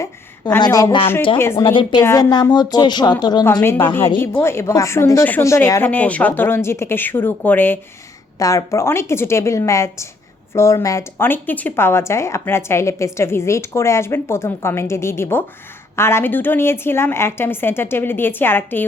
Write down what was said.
ওনাদের নামটা, ওনাদের পেজের নাম হচ্ছে শতরঞ্জি বাহারি। দিব এবং খুব সুন্দর সুন্দর এখানে শতরঞ্জি থেকে শুরু করে তারপর অনেক কিছু, table mat, floor mat, অনেক কিছু পাওয়া যায়। আপনারা চাইলে পেজটা ভিজিট করে আসবেন, প্রথম কমেন্টে দিয়ে দিব। আর আমি দুটো নিয়েছিলাম, একটা আমি সেন্টার টেবিলে দিয়েছি আর একটা।